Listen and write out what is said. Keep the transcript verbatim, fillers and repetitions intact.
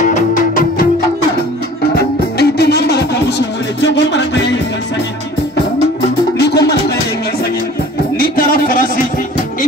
I tɛna marakamuso wele jɔn ko maraka ye gansan ye. N'i ko maraka ye gansan ye, n'i taara Faransi.